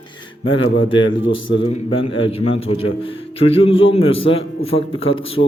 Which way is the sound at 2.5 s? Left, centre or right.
Left.